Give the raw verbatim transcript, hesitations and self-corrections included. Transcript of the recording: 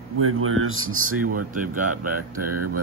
wigglers and see what they've got back there, but.